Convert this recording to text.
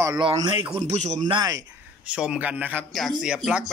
ลองให้คุณผู้ชมได้ชมกันนะครับจากเสียบปลั๊ก